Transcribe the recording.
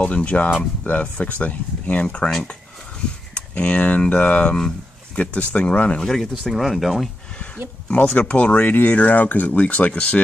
Welding job, fix the hand crank, and get this thing running. We got to get this thing running, don't we? Yep. I'm also going to pull the radiator out because it leaks like a sieve.